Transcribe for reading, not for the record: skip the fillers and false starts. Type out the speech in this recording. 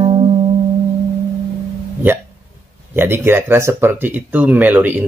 Ya, jadi kira-kira seperti itu melodi.